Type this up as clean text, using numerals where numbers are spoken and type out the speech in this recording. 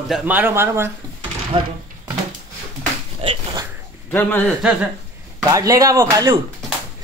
मारो मारो मारो। काट लेगा वो कालू।